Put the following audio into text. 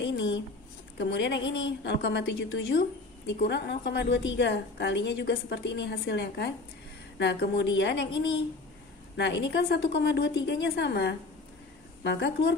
Ini. Kemudian yang ini 0,77 dikurang 0,23. Kalinya juga seperti ini hasilnya kan. Nah, kemudian yang ini. Nah, ini kan 1,23-nya sama. Maka keluar.